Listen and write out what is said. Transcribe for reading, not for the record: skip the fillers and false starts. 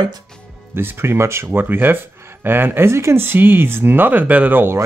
This is pretty much what we have. And as you can see, it's not that bad at all, right?